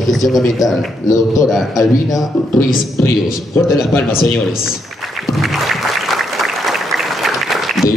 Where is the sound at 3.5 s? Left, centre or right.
Left.